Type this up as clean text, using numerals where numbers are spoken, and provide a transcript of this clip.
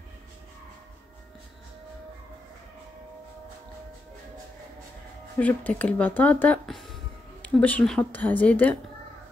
جبتك البطاطا باش نحطها زيادة.